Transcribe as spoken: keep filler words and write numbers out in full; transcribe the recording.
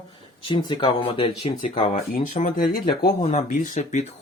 Чим цікава модель, чим цікава інша модель і для кого вона більше підходить.